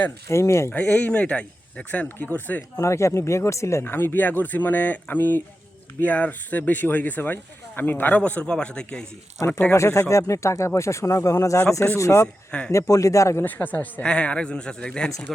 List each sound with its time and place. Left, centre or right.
0.3 s speech: left
0.7 s speech: centre
2.7 s a man's voice: left; by 9.0 s centre
9.5 s speech: left
9.7 s speech: left
12.5 s speech: centre
12.7 s speech: left
13.4 s a man's voice: left